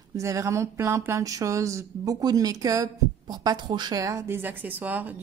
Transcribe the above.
Vous avez vraiment plein plein de choses, beaucoup de make-up pour pas trop cher, des accessoires.